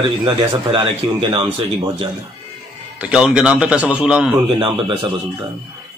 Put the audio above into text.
इतना दहशत फैला रखी है उनके नाम से कि बहुत ज्यादा। तो क्या उनके नाम पे पैसा वसूला? उनके नाम पे पैसा वसूलता है।